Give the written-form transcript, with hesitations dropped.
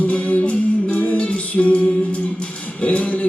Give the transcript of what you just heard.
L'hymne du ciel. Et les